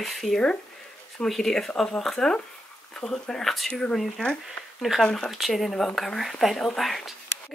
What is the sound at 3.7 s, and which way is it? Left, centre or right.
Speech, centre.